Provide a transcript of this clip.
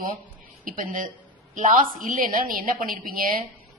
இப்போ இந்த லாஸ் இல்லைன்னா நீ என்ன பண்ணிருப்பீங்க?